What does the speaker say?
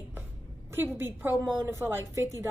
People be promoting for like $50.